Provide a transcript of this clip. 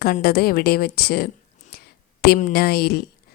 കണ്ടത് എവിടെ വച്ച്? തിമ്നായിൽ.